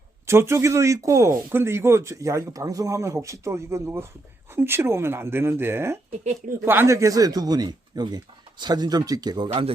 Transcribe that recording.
저쪽에도 있고, 근데 이거, 야, 이거 방송하면 혹시 또 이거 누가 훔치러 오면 안 되는데. 그 앉아 계세요, 두 분이. 여기. 사진 좀 찍게. 거기 앉아.